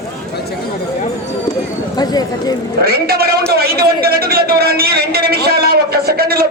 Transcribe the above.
రెండవ రౌండ్ 500 అడుగుల దూరాన్ని 2 నిమిషాల 1 సెకండ్లో.